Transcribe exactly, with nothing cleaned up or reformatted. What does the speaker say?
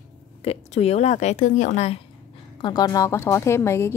Cái, chủ yếu là cái thương hiệu này. Còn còn nó có có thêm mấy cái.